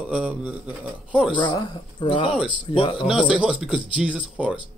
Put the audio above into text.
Horus. Ra. Horus. Yeah, well, no, I say Horus because Jesus Horus.